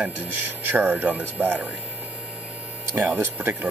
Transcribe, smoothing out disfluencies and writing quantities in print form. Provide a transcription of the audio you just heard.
Charge on this battery. Now, this particular